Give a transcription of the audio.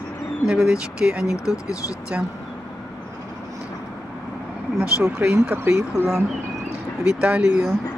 Невеличкий анекдот із життя. Наша українка приїхала в Італію.